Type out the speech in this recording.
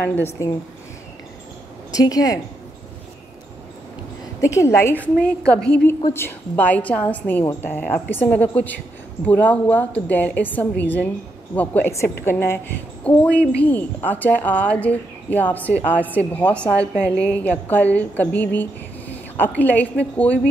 This thing, ठीक है। देखिए, लाइफ में कभी भी कुछ बाय चांस नहीं होता है। आपके संग अगर कुछ बुरा हुआ तो there is some reason, वो आपको एक्सेप्ट करना है। कोई भी, चाहे आज या आपसे आज से बहुत साल पहले या कल, कभी भी आपकी लाइफ में कोई भी।